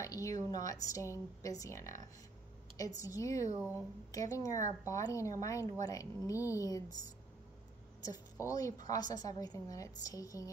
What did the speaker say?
You not staying busy enough. It's you giving your body and your mind what it needs to fully process everything that it's taking.